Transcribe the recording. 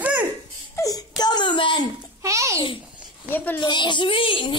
Dumme mand! Hey! Jeppe Lund. Svin!